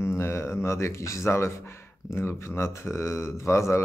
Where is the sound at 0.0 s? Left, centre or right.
Left.